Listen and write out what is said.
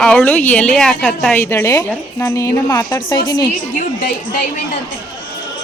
ಅವಳು ಎಲೆ ಹಾಕತ್ತಾ ಇದ್ದಾಳೆ. ನಾನೇನು ಮಾತಾಡ್ತಾ ಇದ್ದೀನಿ. ಗಿವ್ ಡೈಮಂಡ್ ಅಂತೆ.